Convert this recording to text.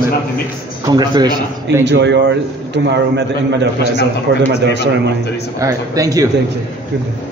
Congratulations. Enjoy your tomorrow in Medal Plaza for the medal ceremony. All right, thank you. Thank you. Good.